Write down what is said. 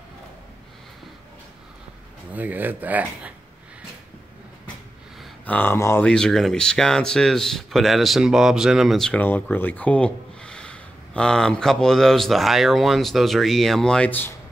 Look at that. All these are going to be sconces. Put Edison bulbs in them. It's going to look really cool. A couple of those, the higher ones, those are EM lights.